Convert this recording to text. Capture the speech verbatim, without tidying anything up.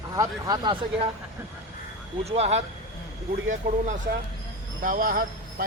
हात हात असं घ्या, उजवा हात गुडघ्याकडून असा, डावा हात.